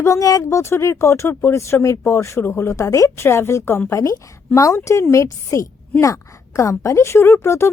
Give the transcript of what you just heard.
এবং এক বছরের কঠোর পরিশ্রমের পর শুরু হলো তাদের travel company mountain made C. না, কোম্পানি শুরুর প্রথম।